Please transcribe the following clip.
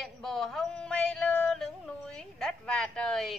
Bồ hông mây lơ lửng núi, đất và trời.